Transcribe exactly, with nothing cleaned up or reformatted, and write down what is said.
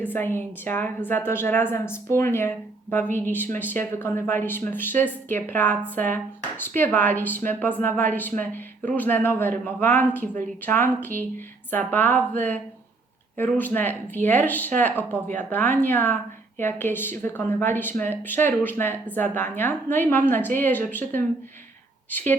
Zajęciach, za to, że razem wspólnie bawiliśmy się, wykonywaliśmy wszystkie prace, śpiewaliśmy, poznawaliśmy różne nowe rymowanki, wyliczanki, zabawy, różne wiersze, opowiadania, jakieś wykonywaliśmy przeróżne zadania. No i mam nadzieję, że przy tym świetnym